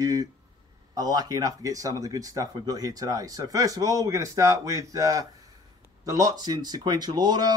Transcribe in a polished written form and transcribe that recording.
You are lucky enough to get some of the good stuff we've got here today. So first of all, we're going to start with the lots in sequential order.